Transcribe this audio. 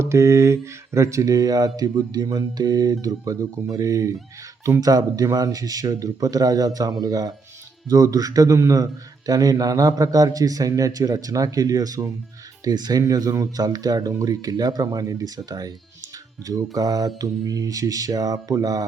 ते रचिले अति बुद्धिमंते द्रुपद कुमरे. तुमचा बुद्धिमान शिष्य द्रुपद राजाचा मुलगा जो धृष्टद्युम्न, त्याने नाना प्रकारची सैन्याची रचना केली असून ते सैन्य जणू चालत्या डोंगरी किल्ल्याप्रमाणे दिसत आहे. जो का तुम्ही शिष्य आपुला.